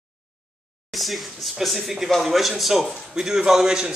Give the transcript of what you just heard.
Specific evaluation. So we do evaluations.